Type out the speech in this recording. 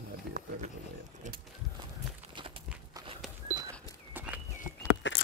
That'd be a third of the way up there.